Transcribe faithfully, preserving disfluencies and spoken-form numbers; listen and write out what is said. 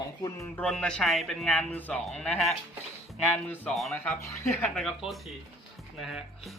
ของคุณรณชัยเป็นงานมือสองนะฮะ งานมือสองนะครับขออนุญาตนะครับโทษที นะฮะ